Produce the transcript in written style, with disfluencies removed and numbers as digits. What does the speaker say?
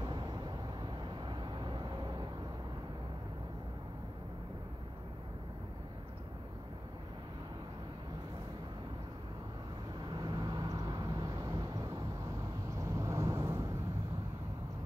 (no speech)